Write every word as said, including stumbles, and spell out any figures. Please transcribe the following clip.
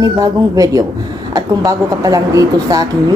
Bagong video. At kung bago ka pa lang dito sa aking